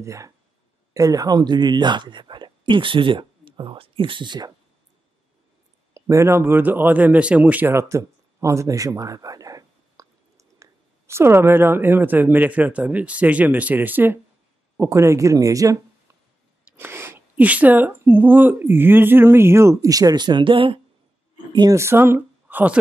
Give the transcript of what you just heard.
Dedi. Elhamdülillah dedi böyle. İlk sözü. İlk sözü. Mevlam buyurdu, Adem sen bu işi yarattım. Hamd etme bana böyle. Sonra Mevlam emir tabi, melekler tabi, secde meselesi. O konuya girmeyeceğim. İşte bu 120 yıl içerisinde insan hatır.